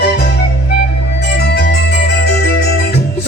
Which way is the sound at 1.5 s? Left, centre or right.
Left.